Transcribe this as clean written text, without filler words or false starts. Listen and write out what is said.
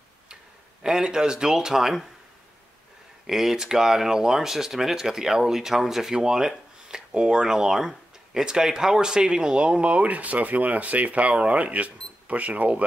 And it does dual time. It's got an alarm system in it. It's got the hourly tones if you want it, or an alarm. It's got a power saving low mode, so if you want to save power on it, you just push and hold